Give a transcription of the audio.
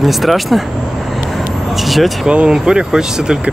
Не страшно? Чуть-чуть. В Куала-Лумпуре хочется только